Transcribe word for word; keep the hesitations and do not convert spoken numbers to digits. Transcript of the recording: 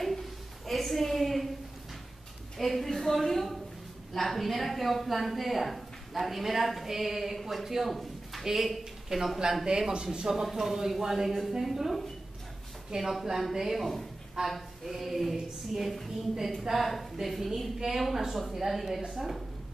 Ese, este folio, la primera que os plantea, la primera eh, cuestión es que nos planteemos si somos todos iguales en el centro, que nos planteemos a, eh, si es intentar definir qué es una sociedad diversa.